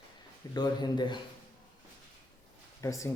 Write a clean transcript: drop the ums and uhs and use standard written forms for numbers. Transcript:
Door ಹಿಂದೆ dressing.